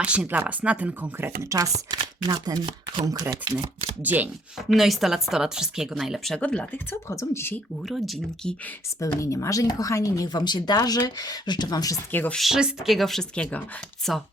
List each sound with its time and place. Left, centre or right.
0.0 s speech: centre
1.2 s speech: right
1.9 s speech: right
3.0 s speech: right
4.0 s speech: right
4.7 s speech: centre
6.4 s speech: centre
6.9 s speech: left
7.9 s speech: centre
9.0 s speech: left
12.3 s speech: centre
13.3 s speech: centre